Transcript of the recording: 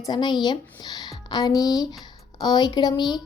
नाही आहे. आणि इकडं मी.